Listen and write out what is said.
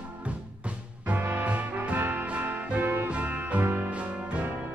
(no speech)